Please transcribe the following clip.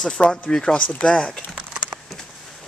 The front, 3 across the back.